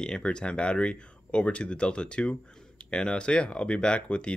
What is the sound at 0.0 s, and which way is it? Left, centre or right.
Speech, left.